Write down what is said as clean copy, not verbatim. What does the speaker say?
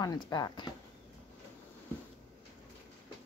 On its back.